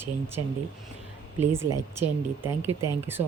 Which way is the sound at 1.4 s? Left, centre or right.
Centre.